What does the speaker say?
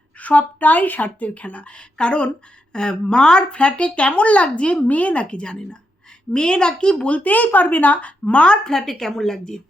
সবটাই স্বার্থের খেলা। কারণ মার ফ্ল্যাটে কেমন লাগছে মেয়ে নাকি জানে না, মেয়ে নাকি বলতেই পারবে না মার ফ্ল্যাটে কেমন লাগছে।